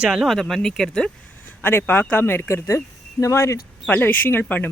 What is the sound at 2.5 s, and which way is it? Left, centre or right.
Speech, left.